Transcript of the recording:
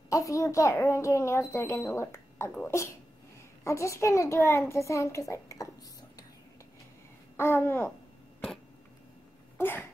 If you get ruined your nails, they're gonna look ugly. I'm just gonna do it on this hand because, like, I'm so tired.